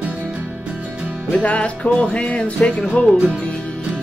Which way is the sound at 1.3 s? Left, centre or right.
Left.